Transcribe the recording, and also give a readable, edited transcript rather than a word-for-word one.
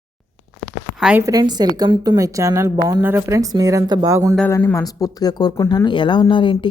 Hi friends, welcome to my channel. బాగున్నారా friends? మీరంతా బాగుండాలని మనస్ఫూర్తిగా కోరుకుంటున్నాను. ఎలా ఉన్నారేంటి?